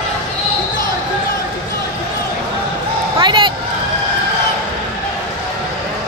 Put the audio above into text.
Fight it!